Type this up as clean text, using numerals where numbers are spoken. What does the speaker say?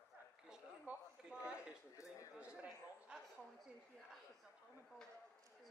Koffie erbij. Gewoon ik via de achterkant zo naar boven.